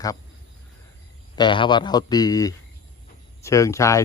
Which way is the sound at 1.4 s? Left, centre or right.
Centre.